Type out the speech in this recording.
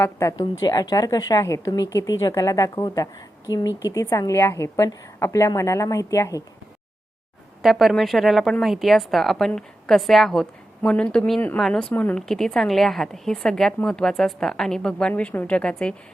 वागता, तुमचे आचार कसे आहेत, तुम्ही किती जगाला दाखवता की मी किती चांगली आहे, पण आपल्या मनाला माहिती आहे, त्या परमेश्वराला पण माहिती असतं आपण कसे आहोत. म्हणून तुम्ही माणूस म्हणून किती चांगले आहात हे सगळ्यात महत्त्वाचं असतं. आणि भगवान विष्णू जगाचे.